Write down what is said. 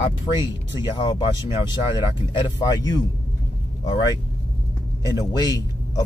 I pray to Yahweh Bashim Yahawashi that I can edify you, all right, in the way of